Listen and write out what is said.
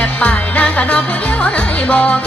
ไปนางกะนอผู้เดียวในบ่